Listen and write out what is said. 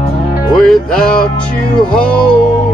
Without you holding.